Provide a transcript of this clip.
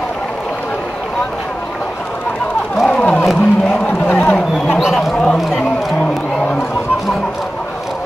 Follow legend now to those of the California, the Cayman Islands.